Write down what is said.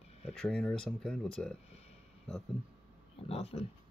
A trainer of some kind? What's that? Nothing? Yeah, nothing.